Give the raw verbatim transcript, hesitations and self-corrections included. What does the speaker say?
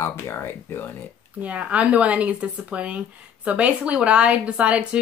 I'll be all right doing it. Yeah, I'm the one that needs disciplining. So basically what I decided to